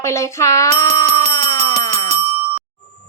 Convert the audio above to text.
ไปเลยค่ะ